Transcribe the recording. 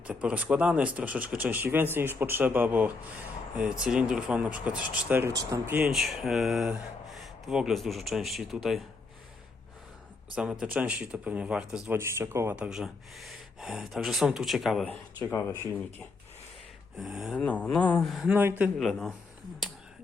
Te porozkładane jest troszeczkę części więcej niż potrzeba, bo cylindrów mam na przykład 4 czy tam 5. To w ogóle jest dużo części tutaj. Same te części to pewnie warte z 20 koła, także są tu ciekawe, ciekawe silniki. No i tyle, no.